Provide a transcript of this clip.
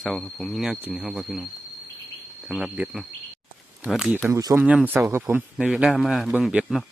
เช้าครับผมมีแนวกินครับพี่น้อง สำหรับเบ็ดเนาะ สวัสดีท่านผู้ชมยามเช้าครับผมในเวลามาเบิ่งเบ็ดเนาะ